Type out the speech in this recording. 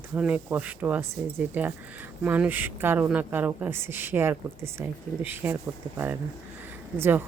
ধরনের কষ্ট আছে যেটা মানুষ কারো না কারো কাছে শেয়ার করতে চায়, কিন্তু শেয়ার করতে পারে না। যখন।